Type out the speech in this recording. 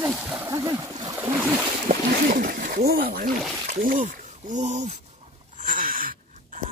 ও বাবা রে, ও, ও।